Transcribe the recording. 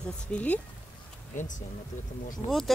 Зацвели. Генциан, это можно. Вот.